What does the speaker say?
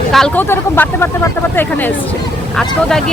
কালকেও তো এরকম বাড়তে বাড়তে বাড়তে বাড়তে এখানে এসছে, আজকেও।